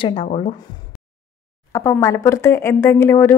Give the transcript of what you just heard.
ഉണ്ടാവുള്ളൂ. അപ്പോൾ മലപ്പുറത്ത് എന്തെങ്കിലും ഒരു